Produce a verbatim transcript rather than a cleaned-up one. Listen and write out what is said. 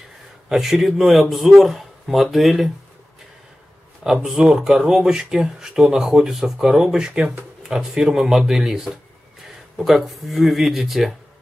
Очередной обзор модели, обзор коробочки, что находится в коробочке от фирмы Моделист. Ну, как вы видите,